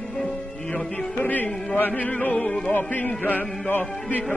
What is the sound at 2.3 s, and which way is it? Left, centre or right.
Music, centre.